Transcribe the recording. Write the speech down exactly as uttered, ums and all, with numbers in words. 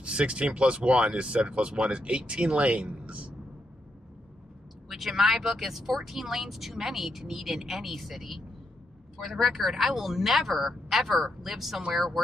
sixteen plus one is seven plus one is eighteen lanes. Which in my book is fourteen lanes too many to need in any city. For the record, I will never, ever live somewhere where